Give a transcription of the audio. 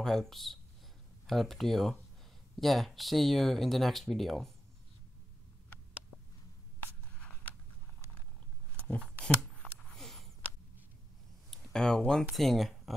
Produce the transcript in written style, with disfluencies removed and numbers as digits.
Helped you. Yeah, see you in the next video. One thing.